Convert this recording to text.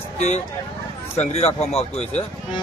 તે સંગ્રહી રાખવામાં આવતું હોય છે.